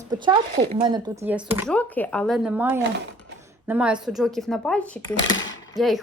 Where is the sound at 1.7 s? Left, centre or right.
Left.